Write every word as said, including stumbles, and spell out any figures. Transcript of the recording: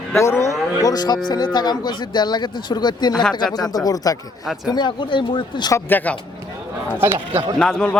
গরু গরু সব শ্রেণী থাকে। আমি কইছি দেড় লাখের থেকে শুরু করে তিন লাখ টাকা পর্যন্ত আচ্ছা, আচ্ছা, গরু থাকে। আচ্ছা। তুমি এখন এই মুহূর্তে সব দেখাও। আচ্ছা, যাও। নাজমুল।